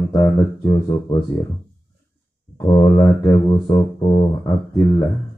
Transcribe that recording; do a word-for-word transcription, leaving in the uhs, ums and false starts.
Nejo sapa sira. Qala dawuh sapa Abdillah.